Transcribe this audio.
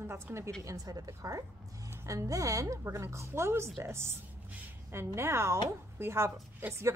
And that's going to be the inside of the card. And then we're going to close this. And now you have